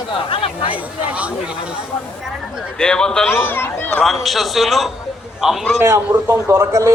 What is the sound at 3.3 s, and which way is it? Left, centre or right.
Speech, left.